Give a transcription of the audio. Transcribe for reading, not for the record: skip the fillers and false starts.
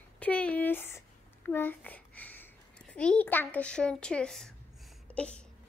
Tschüss. Wie, Dankeschön, tschüss. Ich.